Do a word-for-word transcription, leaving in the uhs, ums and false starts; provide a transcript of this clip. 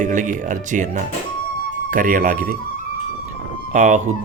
ಹುದ್ದೆಗಳಿಗೆ ಅರ್ಜಿಯನ್ನು ಕರೆಯಲಾಗಿದೆ. ಆ ಹುದ್ದೆ.